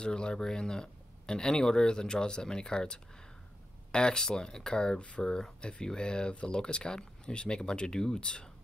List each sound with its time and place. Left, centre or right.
0.0 s speech: left